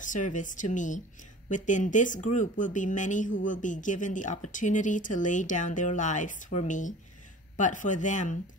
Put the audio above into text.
Service to me. Within this group will be many who will be given the opportunity to lay down their lives for me, but for them,